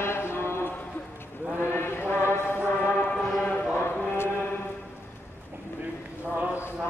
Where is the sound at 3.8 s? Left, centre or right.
Left.